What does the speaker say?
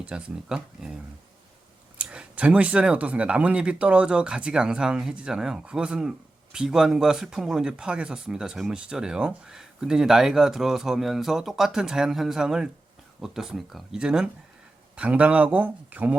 있지 않습니까? 예. 젊은 시절에 어떻습니까? 나뭇잎이 떨어져 가지가 앙상해지잖아요. 그것은 비관과 슬픔으로 이제 파악했었습니다. 젊은 시절에요. 근데 이제 나이가 들어서면서 똑같은 자연 현상을 어떻습니까? 이제는 당당하고 겸허.